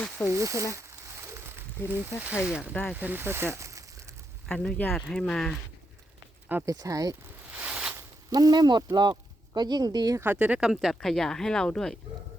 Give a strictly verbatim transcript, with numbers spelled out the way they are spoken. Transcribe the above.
ซื้อใช่ไหม ทีนี้ถ้าใครอยากได้ฉันก็จะ อนุญาตให้มา เอาไปใช้ มันไม่หมดหรอกก็ยิ่งดีเขาจะได้กำจัดขยะให้เราด้วย